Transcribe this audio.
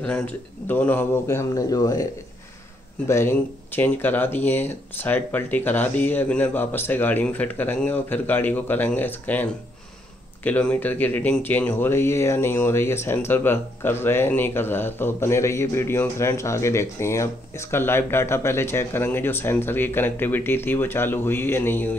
Friends दोनों हबों के हमने जो है बैरिंग चेंज करा दिए हैं, साइड पलटी करा दी है। अब इन्हें वापस से गाड़ी में फिट करेंगे और फिर गाड़ी को करेंगे स्कैन। किलोमीटर की रीडिंग चेंज हो रही है या नहीं हो रही है, सेंसर वर्क कर रहे हैं नहीं कर रहा है। तो बने रहिए वीडियो में फ्रेंड्स, आगे देखते हैं। अब इसका लाइव डाटा पहले चेक करेंगे, जो सेंसर की कनेक्टिविटी थी वो चालू हुई या नहीं हुई।